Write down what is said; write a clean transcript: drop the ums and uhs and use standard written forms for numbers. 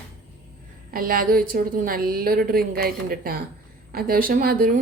അല്ലാതെ ഒഴിച്ചു കൊടുത്തു. നല്ലൊരു ഡ്രിങ്ക് ആയിട്ടുണ്ട് കേട്ടോ. അത്യാവശ്യം മധുരം.